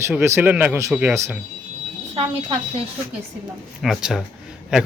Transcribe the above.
সুখে ছিলেন না এখন সুখে আছেন? স্বামী থাকতে সুখে ছিলাম। আচ্ছা।